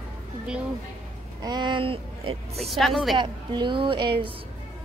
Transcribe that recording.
Blue. And it Wait, stop moving. That blue is.